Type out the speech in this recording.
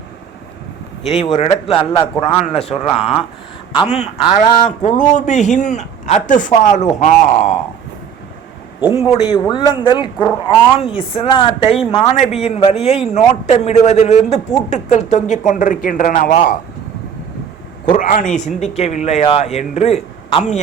இதை ஒரு இடத்துல அல்லாஹ் குர்ஆன்ல சொல்கிறான், அம் அலா குலூபிஹின் அத்ஃபாலுஹா, உங்களுடைய உள்ளங்கள் குர்ஆன் இஸ்லாத்தை மாணவியின் வழியை நோட்டமிடுவதிலிருந்து பூட்டுக்கள் தொங்கிக் கொண்டிருக்கின்றனவா, குர்ஆனை சிந்திக்கவில்லையா என்று அம்.